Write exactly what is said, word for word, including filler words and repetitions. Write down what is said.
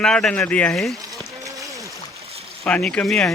नाड नदी आहे, पाणी कमी आहे.